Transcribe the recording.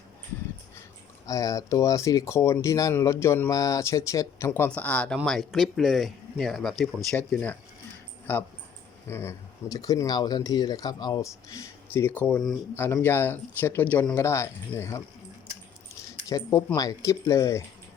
ตัวซิลิโคนที่นั่นรถยนต์มาเช็ดเช็ดทำความสะอาดน้ำใหม่กริบเลยเนี่ยแบบที่ผมเช็ดอยู่เนี่ย ครับ มันจะขึ้นเงาทันทีเลยครับ เอา ซิลิโคนน้ำยาเช็ดรถยนต์ก็ได้เนี่ยครับ เช็ดปุ๊บใหม่กริบเลย